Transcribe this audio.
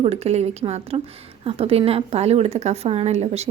കൊടുക്കല്ലേ ഇവയ്ക്ക് മാത്രം. അപ്പോൾ പിന്നെ പാല് കൊടുത്ത കഫാണല്ലോ. പക്ഷേ.